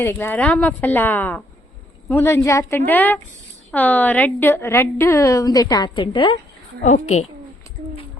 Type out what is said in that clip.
ರಾಮಫಲ ಮೂಲೊಂಜಿ ಆತಂಡ, ರಡ್ಡ್ ರಡ್ಡ್ ಉಂದೆಟ್ ಆತಂಡ. ಓಕೆ.